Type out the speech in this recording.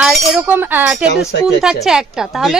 আর এরকম table spoon থাকছে একটা, তাহলে।